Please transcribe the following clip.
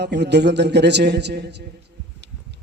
એમનું ધ્વજવંદન કરે છે.